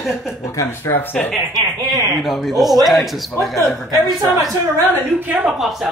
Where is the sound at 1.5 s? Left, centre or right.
Right.